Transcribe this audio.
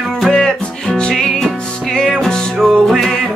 Ripped jeans, skin was showing.